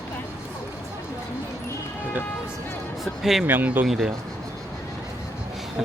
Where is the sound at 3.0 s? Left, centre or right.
Centre.